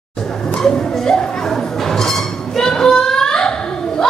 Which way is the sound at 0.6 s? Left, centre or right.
Centre.